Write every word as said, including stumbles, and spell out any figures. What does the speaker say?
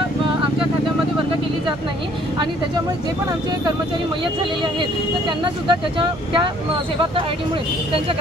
आमच्या खात्यामध्ये वर्ग केली जात नाही आणि त्याच्यामुळे जे पण आमचे कर्मचारी मयत झालेले आहेत, तर त्यांनासुद्धा त्याच्या त्या सेवार्थ आय डीमुळे त्यांच्या.